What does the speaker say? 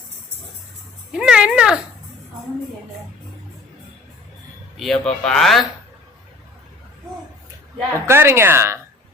என்ன என்ன தியா பாப்பா உட்காருங்க.